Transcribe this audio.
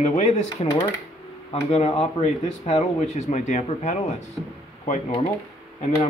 And the way this can work, I'm going to operate this pedal, which is my damper pedal. That's quite normal. And then I'm